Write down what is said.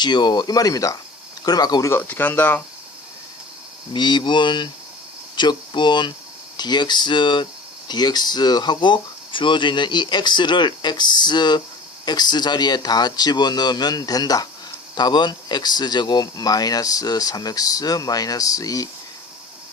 이 말입니다. 그럼 아까 우리가 어떻게 한다? 미분, 적분, dx, dx 하고 주어져 있는 이 x를 x, x 자리에 다 집어넣으면 된다. 답은 x제곱 마이너스 3x 마이너스 2.